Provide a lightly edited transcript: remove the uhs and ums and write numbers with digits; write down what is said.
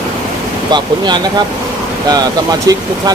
ฝากผลงานนะครับ สมาชิกทุกท่าน